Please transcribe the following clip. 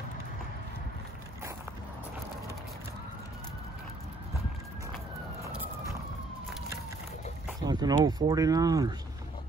It's like an old 49ers.